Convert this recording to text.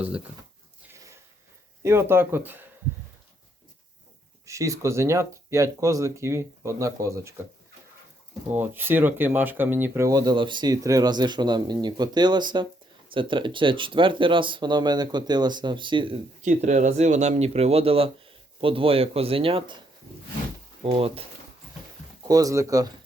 Козлика. І отак от. 6 козенят, 5 козликів і одна козочка. От, всі роки Машка мені приводила всі три рази, що вона мені котилася. Це четвертий раз вона в мене котилася. Всі ті три рази вона мені приводила по двоє козенят. От. Козлика.